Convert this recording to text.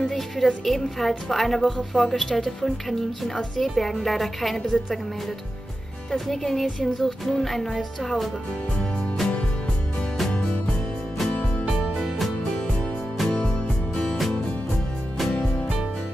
Sich für das ebenfalls vor einer Woche vorgestellte Fundkaninchen aus Seebergen leider keine Besitzer gemeldet. Das Nickelnäschen sucht nun ein neues Zuhause.